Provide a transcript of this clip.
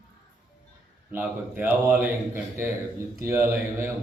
నాకు దేవాలయం కంటే విద్యాలయమే.